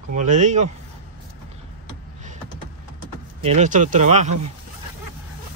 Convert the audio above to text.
Como le digo, en nuestro trabajo.